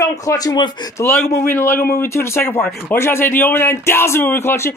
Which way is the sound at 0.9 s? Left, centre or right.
Left.